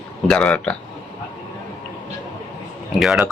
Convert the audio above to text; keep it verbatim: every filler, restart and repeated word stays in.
গারারাটা গারাটা।